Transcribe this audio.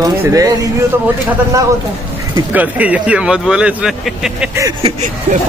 हम सीधे रिव्यू तो बहुत ही खतरनाक होता है। ये मत बोले इसमें।